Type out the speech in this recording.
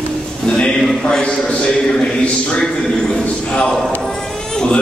In the name of Christ our Savior, may he strengthen you with his power.